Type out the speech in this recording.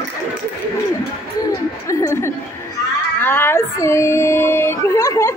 Asik.